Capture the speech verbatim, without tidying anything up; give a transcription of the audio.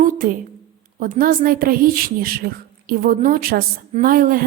Крути – одна з найтрагічніших і водночас найлегендарніших.